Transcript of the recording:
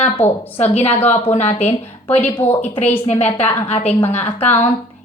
Po, sa ginagawa po natin, pwede po i-trace ni Meta ang ating mga account.